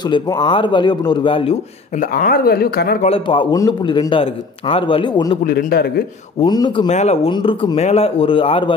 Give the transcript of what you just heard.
சொல்லியிருப்போம். R value அப்படின்னு ஒரு வேல்யூ. அந்த ஆர் வேல்யூ கர்நாடகாவில் இப்போ 1.2 இருக்குது. ஆர் வேல்யூ 1.2 இருக்குது. ஒன்றுக்கு மேலே ஒரு ஆர்.